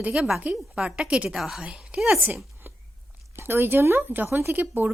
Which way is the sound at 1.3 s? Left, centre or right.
Centre.